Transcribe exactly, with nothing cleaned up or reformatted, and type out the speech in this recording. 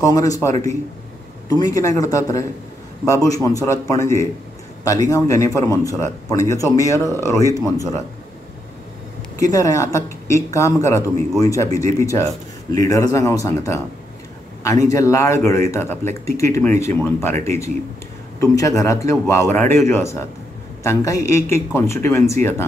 Congress party तुमी कितें करतात रे? Babush Monserrate Panaji, Taleigao Jennifer Monserrate, पणजेचो mayor Rohit Monserrate. कितें रे? आतां एक काम करा तुमी, गोंयच्या बीजेपीच्या लिडर्सांक हांव सांगता, आनी जे लाळ गळयतात आपल्याक तिकीट मेळची म्हणून पार्टेची, तुमच्या घरांतल्यो वावराड्यो ज्यो आसात तांकांय एक एक कॉन्स्टिट्युएन्सी आतां.